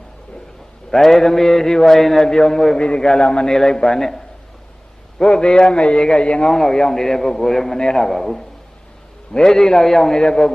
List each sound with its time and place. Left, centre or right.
0.9 s a man's voice: centre
2.7 s a man's voice: left
3.4 s a man's voice: left
5.2 s a man's voice: left
6.4 s a man's voice: centre
10.2 s a man's voice: left